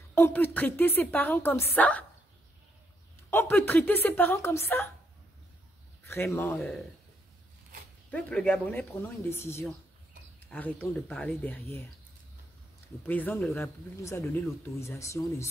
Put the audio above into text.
On peut traiter ses parents comme ça? On peut traiter ses parents comme ça? Vraiment, peuple gabonais, prenons une décision. Arrêtons de parler derrière. Le président de la République nous a donné l'autorisation.